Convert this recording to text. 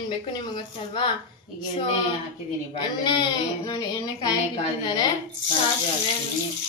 ಬೇಕು ನಿಮಗೆ ಗೊತ್ತಲ್ವಾ? ಈಗ ಎಣ್ಣೆ ಹಾಕಿದ್ದೀನಿ. ಎಣ್ಣೆ ನೋಡಿ, ಎಣ್ಣೆ ಕಾಯಕ್ಕೆ ಇಟ್ಟಿದ್ದಾರೆ. ಸಾಸಿವೆ. ಹಾಕ್ತೀನಿ.